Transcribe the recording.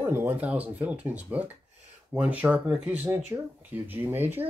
In the 1000 Fiddle Tunes book, one sharp in our key signature, key of G major.